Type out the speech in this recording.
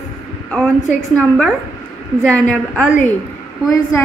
On 6 number, Zainab Ali. Who is